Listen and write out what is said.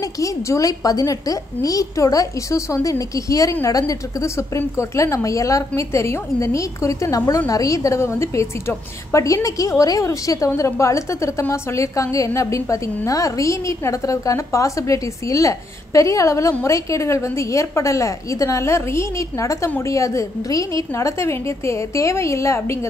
இன்னைக்கு ஜூலை 18 நீட்டோட இஷ்யூஸ் வந்து இன்னைக்கு ஹியரிங் நடந்துட்டு இருக்குது சுப்ரீம் கோர்ட்டில். நம்ம எல்லாருக்குமே தெரியும். இந்த நீட் குறித்து நம்மளும் நிறைய தடவை வந்து பேசிட்டோம். பட் இன்னைக்கு ஒரே ஒரு விஷயத்தை வந்து ரொம்ப அழுத்த திருத்தமாக சொல்லியிருக்காங்க. என்ன அப்படின்னு பார்த்தீங்கன்னா, ரீநீட் நடத்துறதுக்கான பாசிபிலிட்டிஸ் இல்லை, பெரிய அளவில் முறைகேடுகள் வந்து ஏற்படலை, இதனால ரீநீட் நடத்த முடியாது, ரீநீட் நடத்த வேண்டிய தேவையில்லை அப்படிங்கிற.